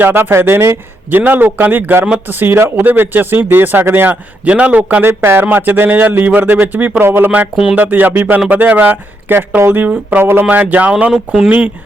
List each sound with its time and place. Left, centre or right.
0.0 s speech: right
5.0 s speech: right
7.5 s music: centre
7.8 s speech: right